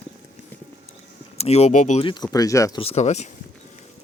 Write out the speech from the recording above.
Іво Бобул рідко приїжджає в Трускавець.